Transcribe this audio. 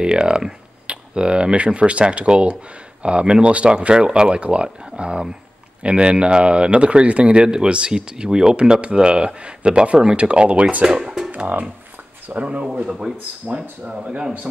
The Mission First Tactical minimalist stock, which I like a lot. And then another crazy thing he did was we opened up the buffer and we took all the weights out. So I don't know where the weights went. I got them somewhere.